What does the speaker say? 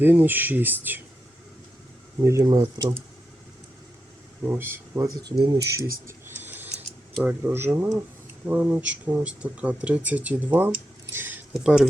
1,6 міліметра. Ось, 21,6. Так, довжина планочки ось така 32. Тепер